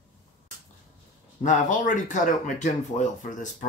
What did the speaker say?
Now I've already cut out my tin foil for this